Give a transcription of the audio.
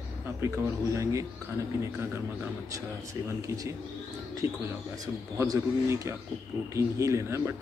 आप रिकवर हो जाएंगे। खाने पीने का गर्मा गर्म अच्छा सेवन कीजिए, ठीक हो जाओगे। ऐसा बहुत ज़रूरी नहीं कि आपको प्रोटीन ही लेना है, बट।